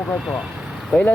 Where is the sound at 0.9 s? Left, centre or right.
Left.